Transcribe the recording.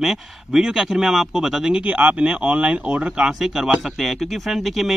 video के आखिर में हम आपको बता देंगे कि आप इन्हें ऑनलाइन ऑर्डर कहां से करवा सकते हैं, क्योंकि फ्रेंड देखिए मैं